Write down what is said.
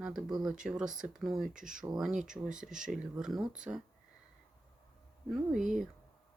Надо было чи в Рассыпную, чи шо. Они чогось решили вернуться. Ну и.